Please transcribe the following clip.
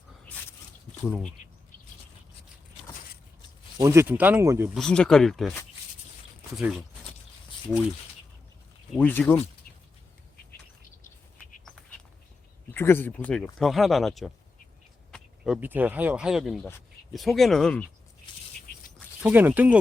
분홍. 언제쯤 따는 건지 무슨 색깔일 때 보세요. 이거 오이. 오이 지금 이쪽에서 지금 보세요. 이거 병 하나도 안 왔죠. 여기 밑에 하엽입니다. 이 속에는 뜬 거.